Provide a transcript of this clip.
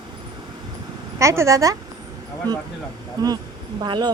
তাই তো দাদা? আবার ভাত নিলাম। ভালো।